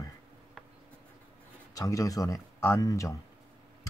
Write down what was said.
장기적인 수완의 안정.